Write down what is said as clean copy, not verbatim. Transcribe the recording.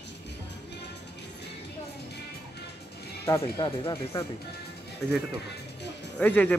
তাড়াতাড়ি তাড়াতাড়ি তাড়াতাড়ি তাড়াতাড়ি। এই যে এটা তো, এই যে।